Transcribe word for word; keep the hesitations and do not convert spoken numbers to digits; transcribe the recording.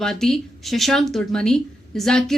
Shashank Dodmani, Zakir.